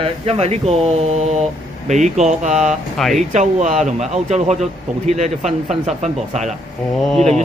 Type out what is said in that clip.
因為呢個美國啊、美洲啊同埋歐洲都開咗地鐵咧，就分薄晒啦，越嚟越。